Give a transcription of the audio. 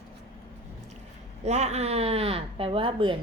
ละอา แปลว่าเบื่อ